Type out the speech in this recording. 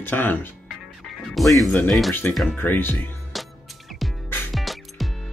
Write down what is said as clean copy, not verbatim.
Times. I believe the neighbors think I'm crazy.